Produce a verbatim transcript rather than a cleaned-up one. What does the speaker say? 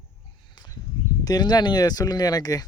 தெரிஞ்சால் நீங்கள் சொல்லுங்கள் எனக்கு.